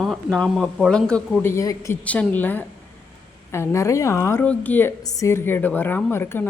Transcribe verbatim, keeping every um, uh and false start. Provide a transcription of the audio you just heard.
நாம் புழங்கக்கூடிய கிச்சனில் நிறைய ஆரோக்கிய சீர்கேடு வராமல் இருக்க.